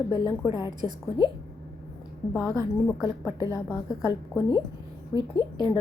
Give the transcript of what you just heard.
బెల్లం కూడా యాడ్ చేసుకొని బాగా అన్ని ముక్కలకు పట్టేలా బాగా కలుపుకొని వీటిని ఎండ.